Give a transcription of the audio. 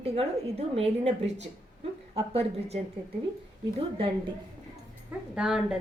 ಇದು ಮೇಲಿನ bridge, upper bridge ಅಂತ ಹೇಳ್ತೀವಿ. ಇದು ದಂಡಿ, ದಾಂಡ್.